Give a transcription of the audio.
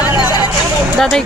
दादा.